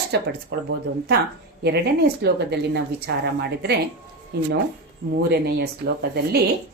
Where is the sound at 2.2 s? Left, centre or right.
Right.